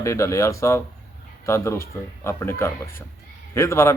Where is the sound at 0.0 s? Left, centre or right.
Centre.